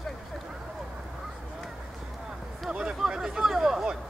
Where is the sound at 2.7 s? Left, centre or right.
Centre.